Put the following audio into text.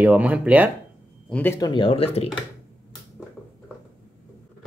Vamos a emplear un destornillador de estría.